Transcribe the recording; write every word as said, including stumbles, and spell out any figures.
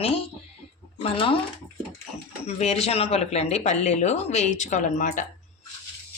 మనం వేరుశనగ పలుకులండి, పల్లీలు వేయించుకోవాలన్నమాట.